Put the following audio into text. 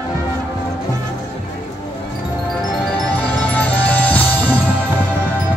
(no speech)